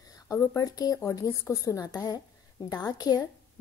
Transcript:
और वो पढ़ के ऑडियंस को सुनाता है, डार्क हेयर।